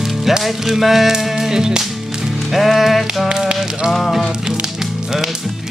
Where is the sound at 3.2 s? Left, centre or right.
Centre.